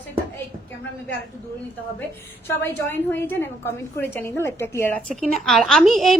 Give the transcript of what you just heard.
এই camera maybe আর একটু দূরে নিতে হবে। সবাই জয়েন হয়ে যান এবং কমেন্ট করে জানিয়ে দেন লাইভটা ক্লিয়ার আছে কিনা। আর আমি এই